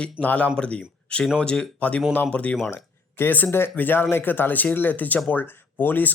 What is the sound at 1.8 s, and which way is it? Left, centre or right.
Speech, left.